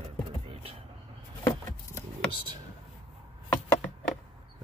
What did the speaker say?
Perfect. Just.